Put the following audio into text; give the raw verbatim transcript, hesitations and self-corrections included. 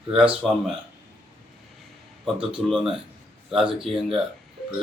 ప్రజాస్వామ్య పద్ధతుల్లోనే రాజకీయంగా.